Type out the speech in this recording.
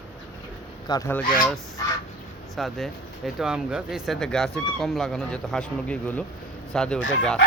কাঁঠাল গাছ ছাদে, এটা আম গাছ। এই সাইডে গাছ একটু কম লাগানো, যেহেতু হাঁস মুরগিগুলো ছাদে ওটা গাছ।